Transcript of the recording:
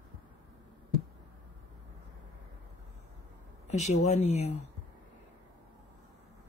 Wọ́n ṣe wá nìyẹn o.